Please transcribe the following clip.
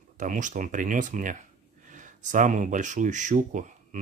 Потому что он принес мне самую большую щуку.